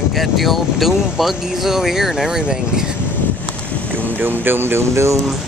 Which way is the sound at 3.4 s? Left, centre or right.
Left.